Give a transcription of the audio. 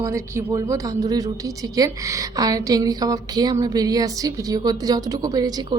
তোমাদের কি বলবো, তান্দুরি রুটি, চিকেন আর টেংরি কাবাব খেয়ে আমরা বেরিয়ে আসছি। ভিডিও করতে যতটুকু পেরেছি।